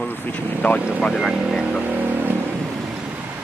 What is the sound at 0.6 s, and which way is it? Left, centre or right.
Speech, left.